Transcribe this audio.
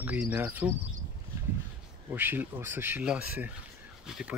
Găineațul o să și lase, uite pe